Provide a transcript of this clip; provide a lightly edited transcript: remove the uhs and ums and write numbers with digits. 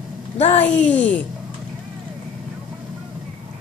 Dai!